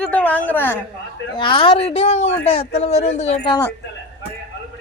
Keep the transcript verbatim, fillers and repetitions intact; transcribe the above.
கிட்ட வாங்குறேன், யாருக்கிட்டையும் வாங்க மாட்டேன். எத்தனை பேர் வந்து கேட்டாலும்.